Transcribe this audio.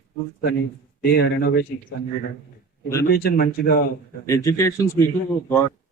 Schools కానీ, renovations కానీ, education మంచిగా. ఎడ్యుకేషన్స్ మీకు.